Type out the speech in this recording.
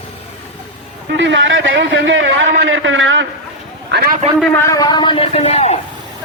கொண்டி மாட தயவு செஞ்சு ஒரு ஓரமா நிறுத்துங்கண்ணா. அண்ணா, கொண்டி மாட ஓரமா நிறுத்துங்க.